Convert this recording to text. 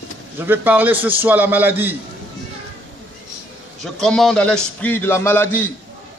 Je vais parler ce soir à la maladie. Je commande à l'esprit de la maladie.